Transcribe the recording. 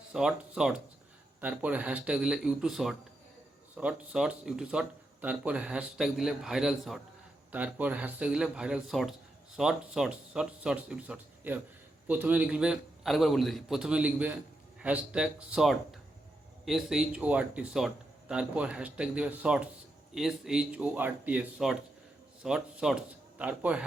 Short shorts, তারপর hashtag দিলে YouTube short, short shorts, YouTube short, তারপর হ্যাশট্যাগ দিলে ভাইরাল শর্ট, তারপর হ্যাশট্যাগ দিলে viral shorts, short shorts, short shorts, YouTube shorts. এবার প্রথমে লিখবে, আরেকবার বলে দিচ্ছি, প্রথমে লিখবে hashtag short, SHORT short, তারপর হ্যাশট্যাগ দেবে shorts, SHORTS shorts, short shorts, তারপর।